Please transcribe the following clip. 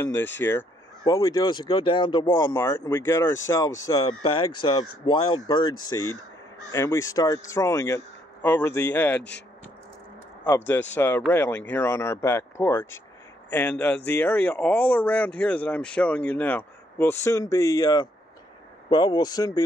This year, what we do is we go down to Walmart and we get ourselves bags of wild birdseed, and we start throwing it over the edge of this railing here on our back porch. And the area all around here that I'm showing you now will soon be, will soon be